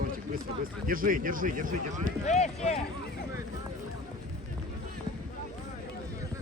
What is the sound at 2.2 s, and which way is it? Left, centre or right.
Speech, left.